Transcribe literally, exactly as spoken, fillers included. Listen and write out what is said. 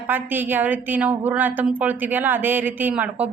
ಚಪಾತಿಗೆ ಯಾವ ರೀತಿ ನಾವು ಹೂರಣ ತುಂಬ್ಕೊಳ್ತೀವಿ ಅಲ್ಲ, ಅದೇ ರೀತಿ ಮಾಡ್ಕೊ.